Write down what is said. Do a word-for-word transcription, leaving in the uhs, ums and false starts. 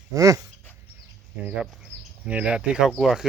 เออ นี่ครับ นี่แหละที่เขากลัวคือ